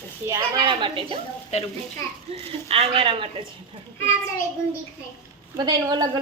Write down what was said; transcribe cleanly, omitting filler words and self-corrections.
પછી આ મારા માટે છે તરબૂચ, આ મારા માટે છે. આપણે ગુંદી ખાય. બધાનું અલગ.